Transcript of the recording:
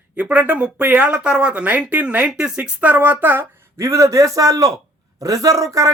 ఎప్పుడంటే 30 ఏళ్ల తర్వాత 1996 తర్వాత వివిధ దేశాల్లో రిజర్వ్.